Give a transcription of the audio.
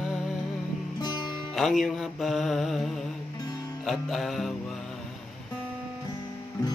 Ang iyong habag at awa.